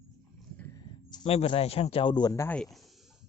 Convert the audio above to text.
ไม่เป็นไรช่างเจ้าด่วนได้